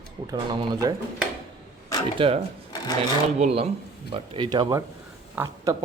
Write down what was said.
উঠানো নামানো যায়। এটা ম্যানুয়াল বললাম, বাট এইটা আবার 8টা।